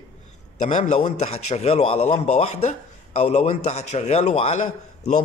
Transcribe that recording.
تمام، لو انت هتشغله على لمبة واحدة أو لو انت هتشغله على لمبة.